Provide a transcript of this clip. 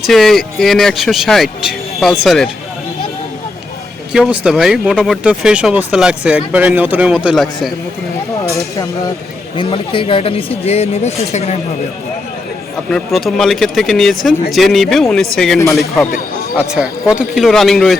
হচ্ছে N160 পালসারের কি অবস্থা ভাই? মোটামুটি তো ফ্রেশ অবস্থা লাগছে, একবারে নতুনের মতোই লাগছে। নতুনের মতো। আর হচ্ছে আমরা মেন মালিক থেকে গাড়িটা নিয়েছি, যে নেবে সে সেকেন্ড হ্যান্ড হবে আর কি। আপনার প্রথম মালিকের থেকে নিয়েছেন, যে নিবে উনি সেকেন্ড মালিক হবে। আচ্ছা, কত কিলো রানিং রয়েছে?